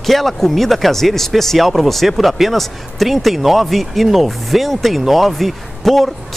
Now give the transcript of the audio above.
Aquela comida caseira especial para você por apenas R$ 39,99 por